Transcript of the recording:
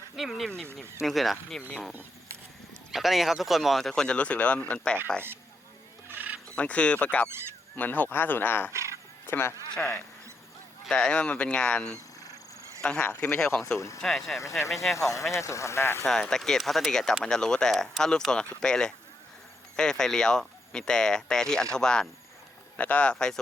นิ่มนิ่มนิ่มนิ่ม นิ่มขึ้นอ่ะ นิ่มนิ่ม อ๋อแล้วก็นี่ครับทุกคนมองทุกคนจะรู้สึกเลยว่ามันแปลกไป มันคือประกับเหมือน 650R ใช่ไหม ใช่ แต่อันนี้มันเป็นงานต่างหากที่ไม่ใช่ของศูนย์ ใช่ใช่ไม่ใช่ของไม่ใช่ศูนย์ฮอนด้า ใช่ แต่เกรดพลาสติกอะจับมันจะรู้แต่ถ้ารูปทรงอะคือเป๊ะเลย ก็ไฟเลี้ยว มีแต่ที่อันเท่าบ้าน แล้วก็ไฟ